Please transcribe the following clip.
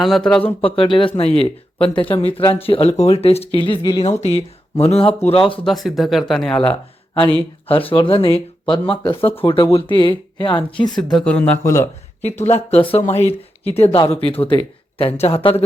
तर अजून पकडलेलंच नाहीये, पण त्याच्या मित्रांची अल्कोहोल टेस्ट केलीच गेली नव्हती, म्हणून हा पुरावा सुद्धा सिद्ध करता नाही आला. आणि हर्षवर्धनने पद्मा कसं खोटं बोलतेय हे आणखी सिद्ध करून दाखवलं की तुला कसं माहीत की ते दारू पित होते, त्यांच्या हातात.